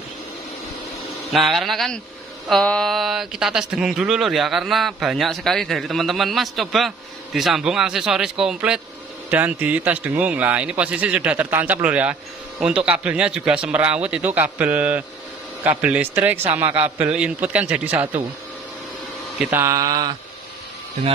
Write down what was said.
Nah, karena kan kita tes dengung dulu lur ya, karena banyak sekali dari teman-teman, Mas coba disambung aksesoris komplit dan dites dengung. Lah, ini posisi sudah tertancap lur ya. Untuk kabelnya juga semerawut, itu kabel listrik sama kabel input kan jadi satu. Kita dengar.